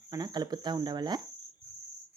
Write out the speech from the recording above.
మనం కలుపుతూ ఉండవాల.